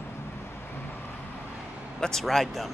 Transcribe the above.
Let's ride them.